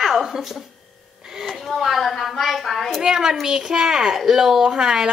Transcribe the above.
ว ที่เมื่อวานเราทำไหม้ไป เนี่ยมันมีแค่ low high.